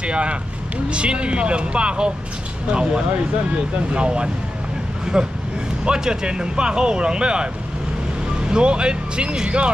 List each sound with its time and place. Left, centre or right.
0.0 s speech: right
5.1 s speech: centre
8.5 s speech: right